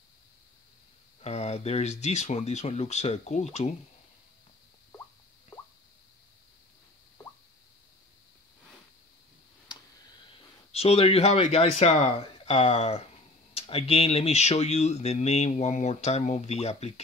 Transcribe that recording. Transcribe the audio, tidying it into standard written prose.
There is this one. This one looks cool too. So there you have it, guys. Again, let me show you the name one more time of the application.